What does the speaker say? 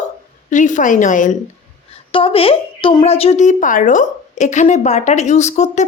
Refine oil. তবে তোমরা যদি পারো এখানে বাটার ইউজ করতে।